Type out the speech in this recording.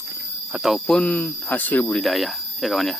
ataupun hasil budidaya ya kawan ya.